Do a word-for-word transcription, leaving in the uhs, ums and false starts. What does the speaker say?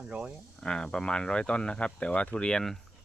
ร้อย อ่าประมาณร้อยต้นนะครับ แต่ว่าทุเรียน